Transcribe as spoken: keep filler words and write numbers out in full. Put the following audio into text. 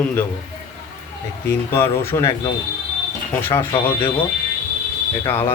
দেবো। এই তিন কোয়া রসুন একদম খোসা সহ দেবো, এটা আলাদা।